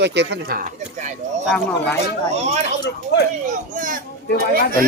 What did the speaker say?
ตัว 7,500 ตามน้องหลาย